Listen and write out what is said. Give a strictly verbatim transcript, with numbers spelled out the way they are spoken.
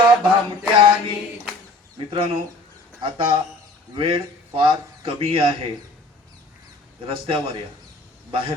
भामट्यानी. मित्रांनो, आता वेळ फार कमी आहे. रस्त्यावर या, बाहेर.